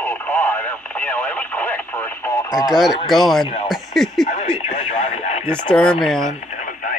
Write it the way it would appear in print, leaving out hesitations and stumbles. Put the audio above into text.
Car. You know, it was quick for a small car. I got it going. I really enjoyed driving that The Starman. It was nice.